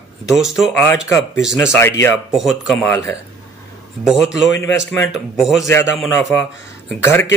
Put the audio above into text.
दोस्तों, आज का बिजनेस आइडिया बहुत कमाल है। बहुत लो इन्वेस्टमेंट, बहुत ज़्यादा मुनाफा, घर के।